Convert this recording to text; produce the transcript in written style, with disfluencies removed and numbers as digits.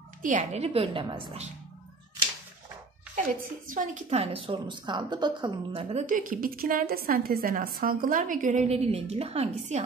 Diğerleri bölünemezler. Evet, son iki tane sorumuz kaldı. Bakalım bunlara da. Diyor ki bitkilerde sentezlenen salgılar ve görevleriyle ilgili hangisi yanlış?